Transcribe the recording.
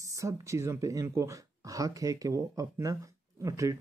सब चीज़ों पे इनको हक है कि वो अपना ट्रीटमेंट।